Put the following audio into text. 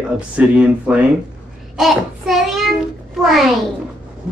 Obsidian flame. Obsidian flame.